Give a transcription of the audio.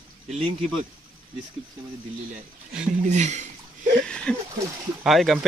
Link ही बघ, description मध्ये दिलेली आहे. हाय गंप्या.